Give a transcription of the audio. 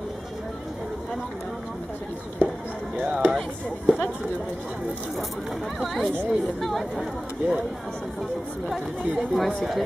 Ça, tu devrais filmer, tu vois. Après, tu les cheveux, il y avait à 50 cm. Ouais, c'est clair.